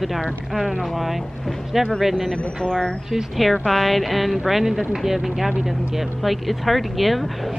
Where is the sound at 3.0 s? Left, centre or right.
Centre.